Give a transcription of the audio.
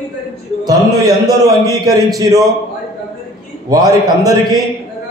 తన్ను ఎందరు అంగీకరించిరో వారికందరికీ.